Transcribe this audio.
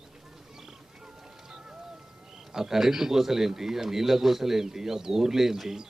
ఆ కరెంటు గోసలేంటి, ఆ నీళ్ళ గోసలేంటి, ఆ బోర్లేంటి?